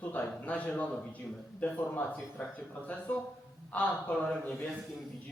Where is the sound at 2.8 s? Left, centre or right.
Centre.